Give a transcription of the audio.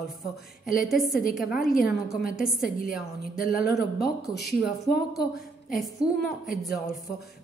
E le teste dei cavalli erano come teste di leoni, dalla loro bocca usciva fuoco e fumo e zolfo.